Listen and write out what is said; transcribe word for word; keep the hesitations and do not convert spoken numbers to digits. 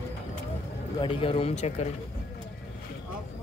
गाड़ी का room check करें।